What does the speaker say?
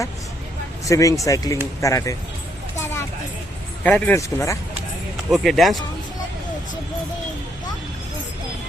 Swimming, cycling, karate? Karate. Karate నేర్చుకున్నారా? Okay, dance. Kuchipudi ఇంకా.